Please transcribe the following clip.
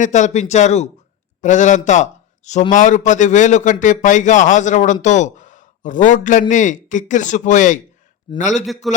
తలపించారు ప్రజలంతా. సుమారు 10,000 కంటే పైగా హాజరవడంతో రోడ్లన్నీ కిక్కిరిసిపోయాయి. నలుదిక్కుల.